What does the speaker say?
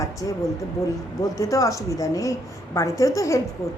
খাচ্ছে, বলতে তো অসুবিধা নেই, বাড়িতেও তো হেল্প।